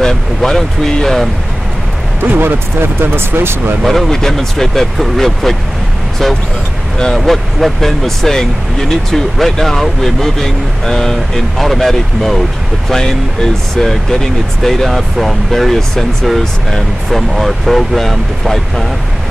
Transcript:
Why don't we? Do you want to have a demonstration right now? Why don't we demonstrate that real quick? So what Ben was saying, you need to, right now we're moving in automatic mode. The plane is getting its data from various sensors and from our program, the flight path.